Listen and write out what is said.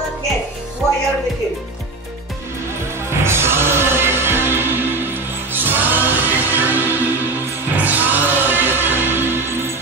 Get who are here with him.